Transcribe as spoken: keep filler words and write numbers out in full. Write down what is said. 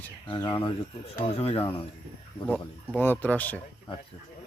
হ্যাঁ, জানানো হয়েছে, সঙ্গে সঙ্গে জানানো হয়েছে গতকালই। বন দপ্তর আসছে? আচ্ছা।